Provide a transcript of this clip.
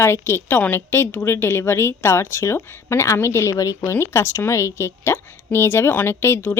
আর এই কেকটা অনেকটাই দূরে ডেলিভারি দেওয়ার ছিল, মানে আমি ডেলিভারি করিনি, কাস্টমার এই কেকটা নিয়ে যাবে অনেকটাই দূরে।